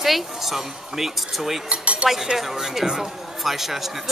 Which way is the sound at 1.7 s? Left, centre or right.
Right.